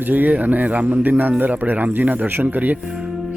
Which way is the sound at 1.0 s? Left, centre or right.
Right.